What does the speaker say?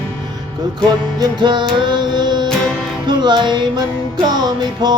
ก็คนอย่างเธอ เท่าไหร่มันก็ไม่พอ